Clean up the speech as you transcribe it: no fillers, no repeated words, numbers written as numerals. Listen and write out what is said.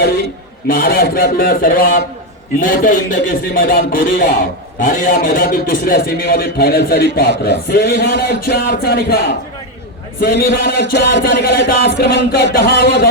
महाराष्ट्रातलं सर्वात मोठं हिंदकेसरी मैदान कोरेगाव आणि या मैदानातील दुसऱ्या सेमीमध्ये फायनल साठी पात्र. सेमीफायनल 4चा निकाल, सेमीफायनल 4चा निकाल आहे. तास क्रमांक 10 वर.